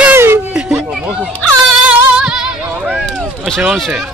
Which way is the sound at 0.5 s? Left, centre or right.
Centre.